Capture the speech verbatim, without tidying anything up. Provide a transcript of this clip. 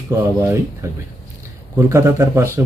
আবহাওয়াই থাকবে। কলকাতা তার পার্শ্ববর্তী।